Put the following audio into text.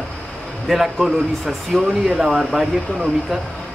De la colonización y de la barbarie económica.